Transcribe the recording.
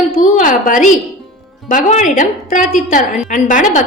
பூ வியாபாரி பகவானிடம் பிரார்த்தித்தார். அன்பான.